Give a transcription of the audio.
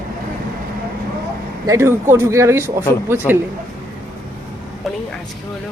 ঢুকে গেল কি অসভ্য ছেলে। মর্নিং, আজকে হলো।